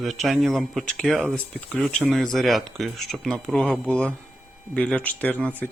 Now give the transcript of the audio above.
Звичайні лампочки, але з підключеною зарядкою, щоб напруга була біля 14.